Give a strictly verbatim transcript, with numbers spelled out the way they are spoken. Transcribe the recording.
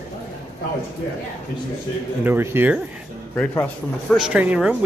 And over here, right across from the first training room,